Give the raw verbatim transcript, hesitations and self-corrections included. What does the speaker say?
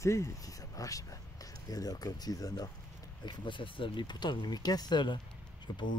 Si, si ça marche, ben, regardez encore Tisana. Elle commence à s'allumer. Pourtant, je n'ai mis qu'un seul. Hein. Je sais pas où.